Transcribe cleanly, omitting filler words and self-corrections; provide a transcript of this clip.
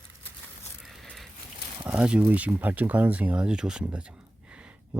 아주 지금 발전 가능성이 아주 좋습니다. 지금.